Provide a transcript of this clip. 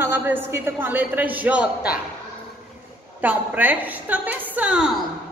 Palavra escrita com a letra J. Então, presta atenção.